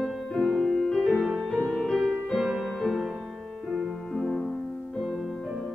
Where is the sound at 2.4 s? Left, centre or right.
Centre.